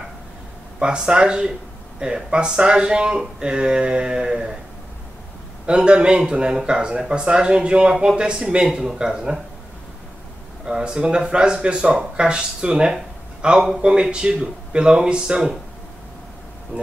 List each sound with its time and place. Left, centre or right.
0.7 s speech: centre
5.7 s speech: right
10.6 s a man's voice: centre
16.7 s speech: centre